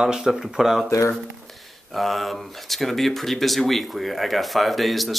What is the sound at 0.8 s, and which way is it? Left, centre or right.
Speech, left.